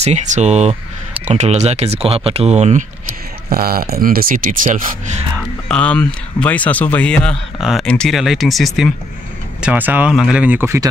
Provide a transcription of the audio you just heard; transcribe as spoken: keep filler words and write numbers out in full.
See, so controller zake ziko hapa tu on, uh, on the seat itself. Um, visors over here, uh, interior lighting system sawa sawa, unaangalia venye iko fiti.